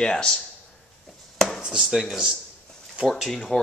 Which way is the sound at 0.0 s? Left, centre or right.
Centre.